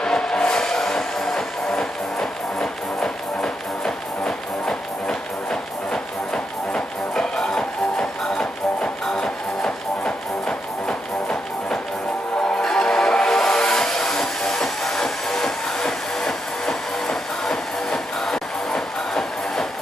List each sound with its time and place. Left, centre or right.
0.0 s music: centre
12.5 s vehicle: centre